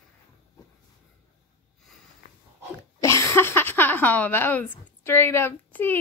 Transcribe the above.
Wow, that was straight up tea.